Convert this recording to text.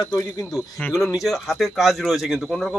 তৈরি কিন্তু, এগুলো নিজের হাতে কাজ রয়েছে কিন্তু কোনো রকম।